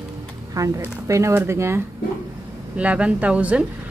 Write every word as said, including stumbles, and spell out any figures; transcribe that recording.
hundred. அப்போ என்ன வருதுங்க? Eleven thousand.